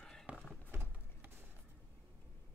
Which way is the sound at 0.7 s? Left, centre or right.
Right.